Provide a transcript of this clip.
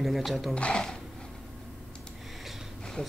लेना चाहता हूँ। तो।